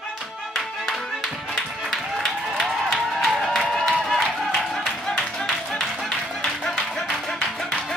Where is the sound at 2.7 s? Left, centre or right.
Centre.